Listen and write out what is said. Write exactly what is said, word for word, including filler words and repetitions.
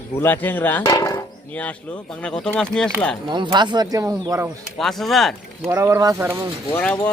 ভোলা ঠেংরা নিয়ে আসলো। বাংলা কত মাছ নিয়ে আসলা? মামু পাঁচ হাজার টাকা মামু, বরাবর। পাঁচ হাজার? বরাবর পাঁচ হাজার মামু। বরাবর।